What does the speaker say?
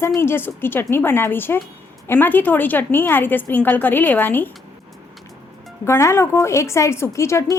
લસણની જે સૂકી ચટણી બનાવી છે એમાંથી થોડી ચટણી આ રીતે સ્પ્રિંકલ કરી લેવાની. ઘણા લોકો એક સાઈડ સૂકી ચટણી.